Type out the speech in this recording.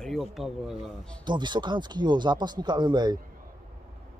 Jo, Pavle vás. Toho vysokánskýho zápasníka MMA.